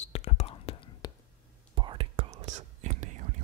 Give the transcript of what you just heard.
Abundant particles in the universe.